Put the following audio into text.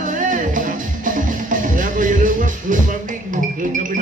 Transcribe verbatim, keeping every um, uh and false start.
แล้วก็อย่าลืมว่าคืนวันนี้หนึ่งคืนครับพี่